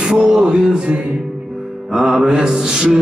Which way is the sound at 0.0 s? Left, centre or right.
Centre.